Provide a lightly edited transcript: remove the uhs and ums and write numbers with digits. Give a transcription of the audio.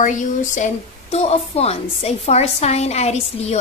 Aquarius, and Two of Wands, a fire sign, Aries, Leo,